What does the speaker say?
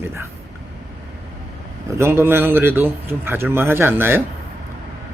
이 정도면은 그래도 좀 봐줄만 하지 않나요?